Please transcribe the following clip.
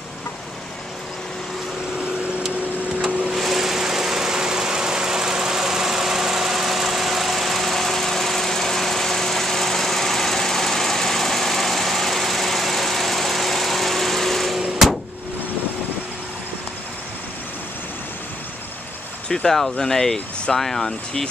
2008 Scion